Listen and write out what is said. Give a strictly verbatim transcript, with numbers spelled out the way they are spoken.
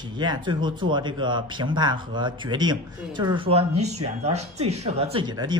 体验，最后做这个评判和决定。对，就是说你选择最适合自己的地。